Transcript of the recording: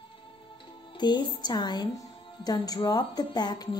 This time, don't drop the back knee.